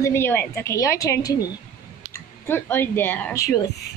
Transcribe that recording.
The video ends. Okay, your turn to me. Truth or dare? Truth.